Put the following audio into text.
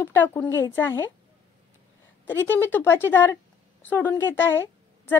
तूप टाकून घ्यायचं आहे. तर इथे मी तुपाची धार सोडून घेत आहे. जर